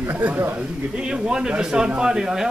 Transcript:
He wanted the Son Party. I